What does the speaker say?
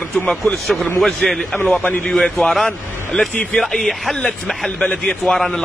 ثم كل الشكر موجه للأمن الوطني لولاية وهران التي في رأيي حلت محل بلدية وهران.